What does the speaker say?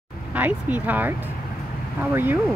Hi, sweetheart. How are you?